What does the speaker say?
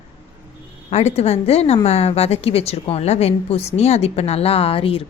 அடுத்து வந்து நம்ம வதக்கி வச்சுருக்கோம்ல வெண்பூசணி, அது இப்போ நல்லா ஆறி இருக்கும்.